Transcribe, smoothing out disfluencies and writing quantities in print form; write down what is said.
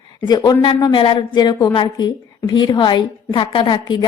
যে অন্যান্য মেলার যেরকম আর কি ভিড় হয়, ধাক্কা ধাক্কি।